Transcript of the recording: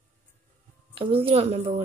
I really don't remember what.